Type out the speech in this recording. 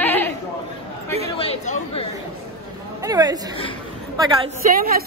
If I get away, it's over. Anyways, bye guys. Sam has.